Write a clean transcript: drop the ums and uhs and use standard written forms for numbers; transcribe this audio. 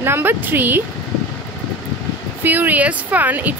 Number 3, Furious Fun. It